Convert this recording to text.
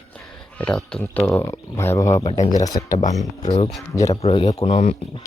এটা অত্যন্ত ভয়াবহ বা ডেঞ্জারাস একটা বান প্রয়োগ, যেটা প্রয়োগে কোনো।